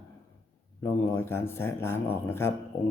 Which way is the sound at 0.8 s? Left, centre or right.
Centre.